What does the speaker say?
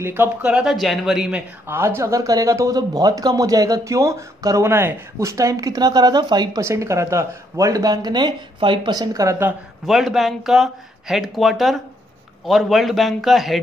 कब करा था? जनवरी में। आज अगर करेगा तो वो तो बहुत कम हो जाएगा। क्यों? कोरोना है। उस टाइम कितना करा था? 5% करा था। वर्ल्ड बैंक ने 5% करा था। वर्ल्ड बैंक का हेडक्वार्टर और वर्ल्ड बैंक का हेड।